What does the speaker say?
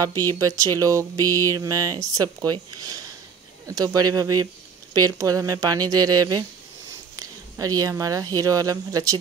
भाभी, बच्चे लोग, वीर, मैं, सब कोई। तो बड़े भाभी पेड़ पौधा में पानी दे रहे अभी। और ये हमारा हीरो आलम रचित।